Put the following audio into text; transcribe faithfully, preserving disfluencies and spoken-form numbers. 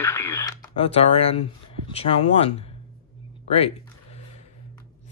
Oh, it's already on channel one. Great.